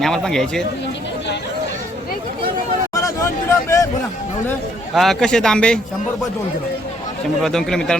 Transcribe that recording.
आम्हाला पण घ्यायचे. 2 किलो बोला. कसे आहेत आंबे? 100 रुपये 2 किलो. 100 रुपये 2 किलो मित्रांनो.